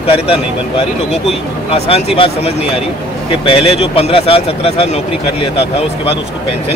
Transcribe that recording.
कारिता नहीं बन पा रही। लोगों को आसान सी बात समझ नहीं आ रही कि पहले जो 15 साल 17 साल नौकरी कर लेता था उसके बाद उसको पेंशन।